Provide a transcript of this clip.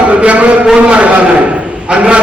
त्यामुळे फोन लागला नाही. आणि.